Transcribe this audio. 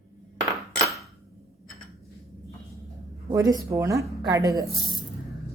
1 spoon കടുക്.